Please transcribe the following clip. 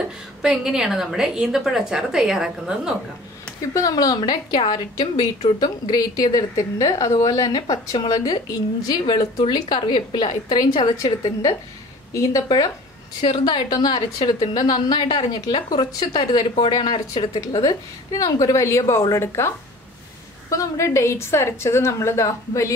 അപ്പോൾ എങ്ങനെയാണ് നമ്മുടെ ഈന്തപ്പഴ അച്ചാർ തയ്യാറാക്കുന്നത് നോക്കാം. ഇപ്പോൾ നമ്മൾ നമ്മുടെ ക്യാരറ്റും ബീട്രൂട്ടും ഗ്രേറ്റ് ചെയ്തെടുത്തിട്ടുണ്ട്. അതുപോലെ തന്നെ പച്ചമുളക്, ഇഞ്ചി, വെളുത്തുള്ളി, കറിവേപ്പില ഇത്രയും ചതച്ചെടുത്തിട്ടുണ്ട്. ഈന്തപ്പഴം ചെറുതായിട്ടൊന്ന് അരച്ചെടുത്തിട്ടുണ്ട്. നന്നായിട്ട് അരഞ്ഞിട്ടില്ല, കുറച്ച് തരിതരിപ്പോടെയാണ് അരച്ചെടുത്തിട്ടുള്ളത്. ഇനി നമുക്കൊരു വലിയ ബൗളെടുക്കാം. അപ്പോൾ നമ്മുടെ ഡേറ്റ്സ് അരച്ചത് നമ്മളിതാ വലിയ